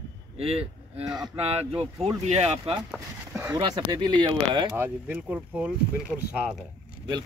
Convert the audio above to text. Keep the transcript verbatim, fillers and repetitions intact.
ये अपना जो फूल भी है आपका पूरा सफ़ेदी लिए हुआ है। हाँ जी, बिल्कुल फूल बिल्कुल साफ है। बिल्कुल।